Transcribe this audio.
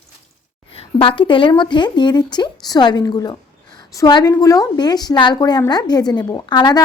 বাকি তেলের মধ্যে দিয়ে দিচ্ছি সয়াবিনগুলো। সয়াবিনগুলো বেশ লাল করে আমরা ভেজে নেব। আলাদা।